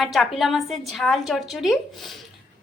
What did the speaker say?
আর চাপিলা মাছের ঝাল চচ্চড়ি।